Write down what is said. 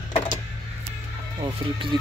और फिर।